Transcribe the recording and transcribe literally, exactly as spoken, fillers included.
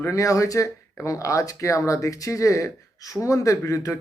তুলে নেওয়া হয়েছে এবং আজকে আমরা দেখছি যে সুমনদের বিরুদ্ধে।